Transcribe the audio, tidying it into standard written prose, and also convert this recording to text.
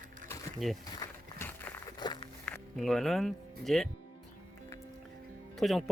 이제 이거는 이제 토종.